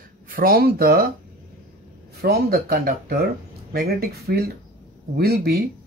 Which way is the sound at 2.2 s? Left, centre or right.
Right.